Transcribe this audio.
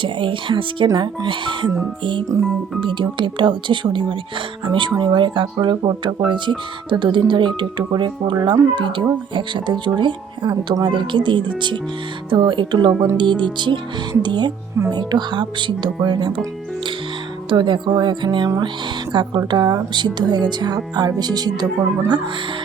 এই আজকে না, এই ভিডিও ক্লিপটা হচ্ছে শনিবারে। আমি শনিবারে কাঁকরোলের পোরটা করেছি। তো দুদিন ধরে একটু একটু করে করলাম ভিডিও, একসাথে জুড়ে তোমাদেরকে দিয়ে দিচ্ছি। তো একটু লবণ দিয়ে দিচ্ছি, দিয়ে একটু হাফ সিদ্ধ করে নেব। তো দেখো এখানে আমার কাঁকরোলটা সিদ্ধ হয়ে গেছে হাফ, আর বেশি সিদ্ধ করব না।